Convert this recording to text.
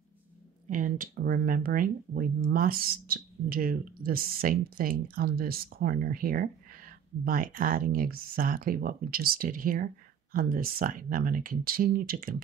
And remembering we must do the same thing on this corner here by adding exactly what we just did here on this side. And I'm going to continue to complete.